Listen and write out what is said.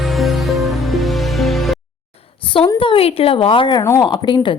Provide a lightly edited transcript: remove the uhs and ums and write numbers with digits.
சொந்த வீட்டில் வாழணும் அப்படின்றது.